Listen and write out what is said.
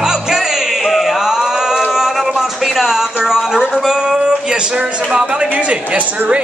Okay, little Mospina out there on the riverboat. Yes, sir, some belly music. Yes, sir.